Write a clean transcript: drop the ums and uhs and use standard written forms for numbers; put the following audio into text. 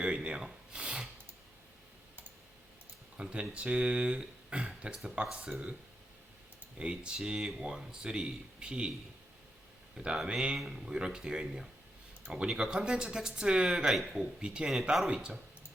있네요. Contents text box H1 3 P 그 다음에 뭐 이렇게 되어 있네요. 보니까 컨텐츠 텍스트가 있고 BTN이 따로 있죠.